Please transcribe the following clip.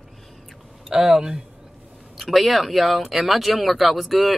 But yeah, y'all, and my gym workout was good.